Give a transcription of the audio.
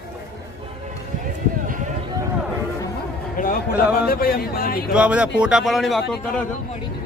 જો આ બધા ફોટા પાડવાની વાતો કરે છે.